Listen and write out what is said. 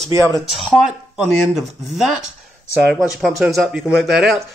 To be able to tight on the end of that. So once your pump turns up, you can work that out.